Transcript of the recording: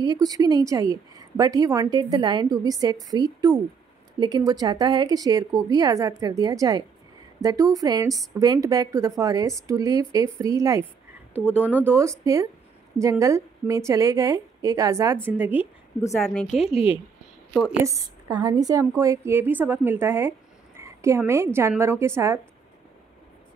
लिए कुछ भी नहीं चाहिए। But he wanted the lion to be set free too. लेकिन वो चाहता है कि शेर को भी आज़ाद कर दिया जाए। The two friends went back to the forest to live a free life. तो वो दोनों दोस्त फिर जंगल में चले गए एक आज़ाद ज़िंदगी गुजारने के लिए। तो इस कहानी से हमको एक ये भी सबक मिलता है कि हमें जानवरों के साथ।